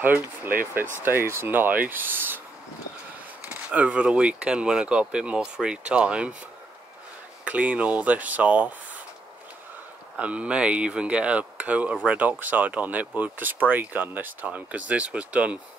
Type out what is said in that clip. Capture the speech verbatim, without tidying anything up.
Hopefully, if it stays nice over the weekend when I got a bit more free time, clean all this off and may even get a coat of red oxide on it with the spray gun this time, because this was done.